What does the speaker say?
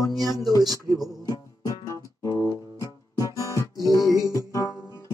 Soñando escribo. Y.